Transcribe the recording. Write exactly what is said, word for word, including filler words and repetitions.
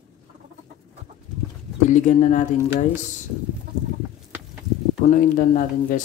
Diligan na natin guys. Punuin lang natin guys.